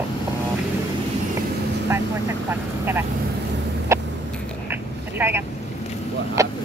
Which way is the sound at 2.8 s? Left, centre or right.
Centre.